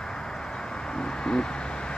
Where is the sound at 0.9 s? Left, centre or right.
Left.